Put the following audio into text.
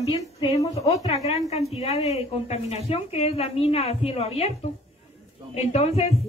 También tenemos otra gran cantidad de contaminación que es la mina a cielo abierto. Entonces,